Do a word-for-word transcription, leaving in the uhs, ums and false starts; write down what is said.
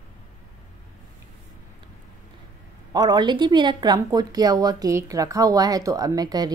और ऑलरेडी मेरा क्रम कोट किया हुआ केक रखा हुआ है, तो अब मैं कर रही